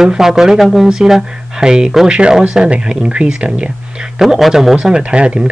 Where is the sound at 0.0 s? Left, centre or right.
Centre.